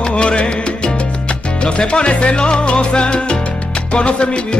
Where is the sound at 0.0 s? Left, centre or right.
Left.